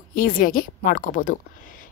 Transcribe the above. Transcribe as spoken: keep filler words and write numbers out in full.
ಈಸಿಯಾಗಿ ಮಾಡ್ಕೋಬೋದು.